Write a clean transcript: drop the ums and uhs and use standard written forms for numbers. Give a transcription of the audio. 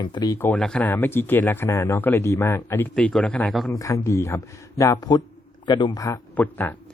ตรีโกณลัคนาเมื่อกี้เกณฑ์ลัคนาเนาะก็เลยดีมาก อันนี้ตรีโกณลัคนาก็ค่อนข้างดีครับ ดาวพุธกระดุมพระปุตตะ